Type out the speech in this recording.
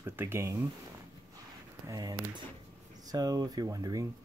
With the game. And so, if you're wondering,